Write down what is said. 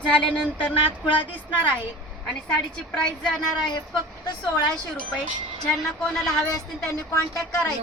झाल्यानंतर नाथखुळा दिसणार आहे आणि साडीची प्राइस जाणार आहे फक्त 1600 रुपये. ज्यांना कोणाला हवे असतील त्यांनी कॉन्टॅक्ट करायचं.